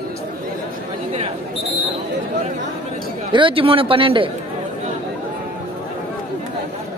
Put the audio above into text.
23-12.